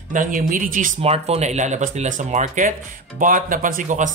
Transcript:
Ng Umidigi smartphone na ilalabas nila sa market. But napansin ko kasi